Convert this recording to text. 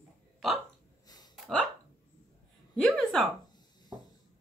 Ó, ó. Viu, pessoal?